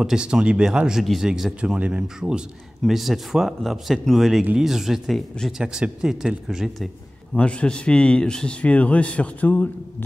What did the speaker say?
Protestant libéral, je disais exactement les mêmes choses. Mais cette fois, dans cette nouvelle église, j'étais accepté tel que j'étais. Moi, je suis heureux surtout.